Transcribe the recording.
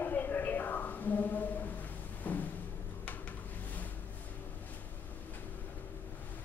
电脑。